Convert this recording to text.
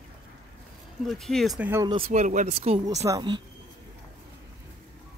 The kids can have a little sweater wear to school or something.